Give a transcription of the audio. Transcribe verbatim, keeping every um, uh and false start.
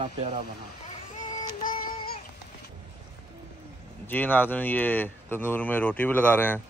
प्यारा बना। जी नाज़रीन, ये तंदूर में रोटी भी लगा रहे हैं।